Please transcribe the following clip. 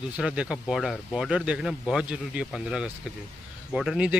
दूसरा देखा border. Border देखना बहुत ज़रूरी है 15 अगस्त के दिन। बॉर्डर नहीं।